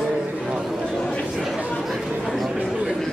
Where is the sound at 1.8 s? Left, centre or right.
Centre.